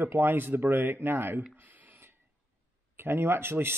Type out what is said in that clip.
Applies the brake now. Can you actually